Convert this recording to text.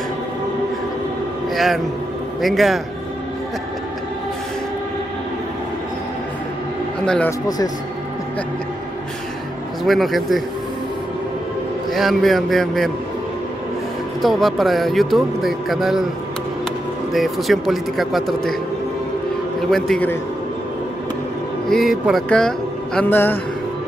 Vean, venga. Andan las poses. Pues bueno, gente. Vean, vean, vean, vean. Esto va para YouTube, del canal de Fusión Política 4T. El buen tigre. Y por acá anda.